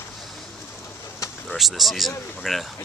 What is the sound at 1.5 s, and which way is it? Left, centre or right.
Speech, centre.